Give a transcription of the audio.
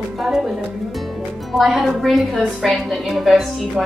About it with everyone? Well, I had a really close friend at university who I